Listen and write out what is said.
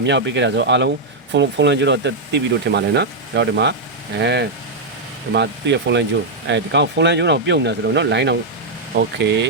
မြောက်ပေးခဲ့တာဆိုအားလုံးဖုန်းလိုင်းကြိုးတော့တိပြီလို့ထင်ပါလေနော်။တော့ဒီမှာသူ့ရဲ့ဖုန်းလိုင်းကြိုးအဲဒီကောင်ဖုန်းလိုင်းကြိုးတော့ပြုတ်နေဆိုတော့နော် line တော့ okay။